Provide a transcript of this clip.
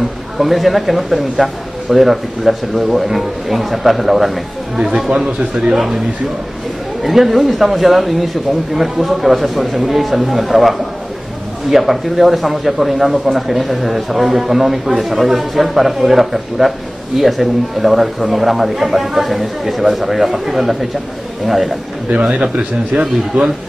Convencional que nos permita poder articularse luego e insertarse laboralmente. ¿Desde cuándo se estaría dando inicio? El día de hoy estamos ya dando inicio con un primer curso que va a ser sobre seguridad y salud en el trabajo. Y a partir de ahora estamos ya coordinando con las gerencias de desarrollo económico y desarrollo social para poder aperturar y elaborar el cronograma de capacitaciones que se va a desarrollar a partir de la fecha en adelante. ¿De manera presencial, virtual?